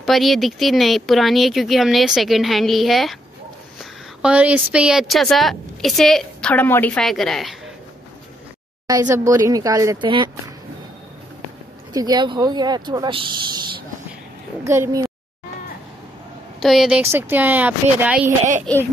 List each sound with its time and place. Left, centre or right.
0.0 s a woman's voice: centre
4.2 s a woman's voice: centre
8.8 s speech: centre
11.9 s speech: centre
16.6 s speech: centre